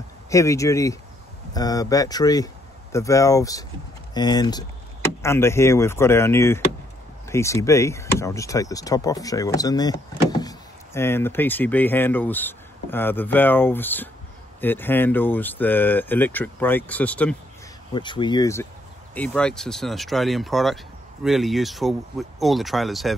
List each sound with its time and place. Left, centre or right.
0.3 s speech: centre
17.9 s speech: centre